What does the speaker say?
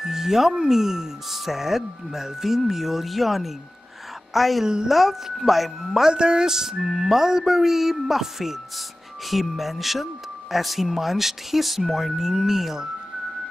Yummy, said Melvin Mule, yawning. I love my mother's mulberry muffins, he mentioned as he munched his morning meal.